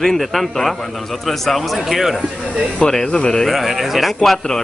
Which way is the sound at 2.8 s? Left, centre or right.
Centre.